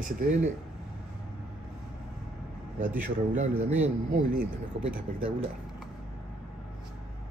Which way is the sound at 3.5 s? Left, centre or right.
Centre.